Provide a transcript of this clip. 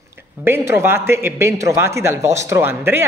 Bentrovate e bentrovati dal vostro Andrea.